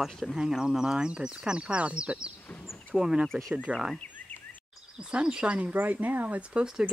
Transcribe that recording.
Washed and hanging on the line, but it's kind of cloudy, but it's warm enough they should dry. The sun's shining bright now. It's supposed to